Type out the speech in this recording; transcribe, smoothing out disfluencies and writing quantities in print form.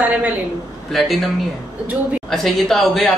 सारे मैं ले लूँ। प्लेटिनम नहीं है जो भी। अच्छा ये तो हो गई।